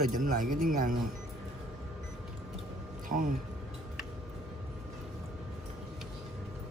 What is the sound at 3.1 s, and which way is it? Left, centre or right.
Speech, right.